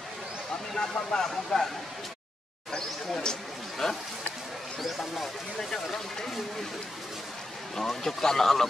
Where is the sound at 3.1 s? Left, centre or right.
Centre.